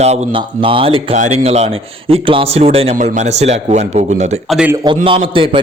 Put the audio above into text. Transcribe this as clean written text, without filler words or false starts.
വുന്ന നാല് കാര്യങ്ങളാണ് ഈ ക്ലാസ്സിലൂടെ നമ്മൾ മനസ്സിലാക്കുവാൻ പോകുന്നത്. അതിൽ ഒന്നാമത്തെ